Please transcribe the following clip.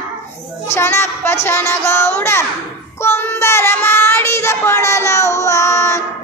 ಚನಪ್ಪ ಚನಗೌಡ ಕುಂಬರ ಮಾಡಿದ ಕೊಡಲವ್ವ.